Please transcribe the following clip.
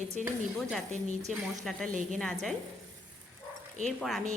চেড়ে নিব যাতে নিচে মশলাটা লেগে না যায়। এরপর আমি